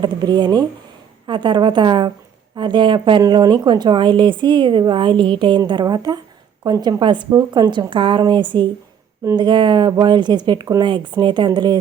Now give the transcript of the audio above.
బిర్యానీ. ఆ తర్వాత అదే పెన్లోని కొంచెం ఆయిల్ వేసి, ఆయిల్ హీట్ అయిన తర్వాత కొంచెం పసుపు, కొంచెం కారం వేసి, ముందుగా బాయిల్ చేసి పెట్టుకున్న ఎగ్స్ని అయితే అందులో.